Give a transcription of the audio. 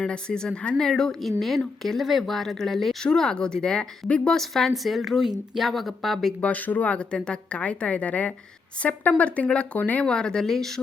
Season 12 ಇನ್ನೇನು ಕೆಲವೇ ವಾರಗಳಲ್ಲಿ ಶುರು ಆಗೋದಿದೆ. Big boss fans ಎಲ್ಲರೂ ಯಾವಾಗಪ್ಪ ಬಿಗ್ ಬಾಸ್ ಶುರು ಆಗುತ್ತೆ ಅಂತ ಕಾಯ್ತಾ ಇದ್ದಾರೆ. ಸೆಪ್ಟೆಂಬರ್ ತಿಂಗಳ ಕೊನೆ ವಾರದಲ್ಲಿ.